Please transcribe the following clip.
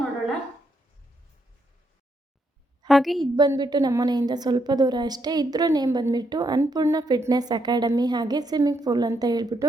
ನೋಡೋಣ. ಹಾಗೆ ಇದು ಬಂದುಬಿಟ್ಟು ನಮ್ಮನೆಯಿಂದ ಸ್ವಲ್ಪ ದೂರ ಅಷ್ಟೇ. ಇದ್ರ ನೇಮ್ ಬಂದುಬಿಟ್ಟು ಅನ್ನಪೂರ್ಣ ಫಿಟ್ನೆಸ್ ಅಕಾಡೆಮಿ ಹಾಗೆ ಸ್ವಿಮ್ಮಿಂಗ್ ಪೂಲ್ ಅಂತ ಹೇಳ್ಬಿಟ್ಟು.